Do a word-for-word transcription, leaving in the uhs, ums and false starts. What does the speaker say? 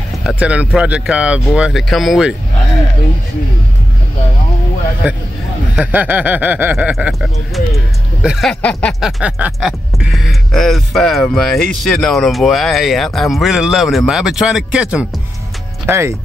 I tell them the project cars, boy, they coming with it. I ain't through shit. I got a long way. I got this money. That's fine, man. He's shitting on him, boy. I, hey, I, I'm really loving it, man. I've been trying to catch him. Hey.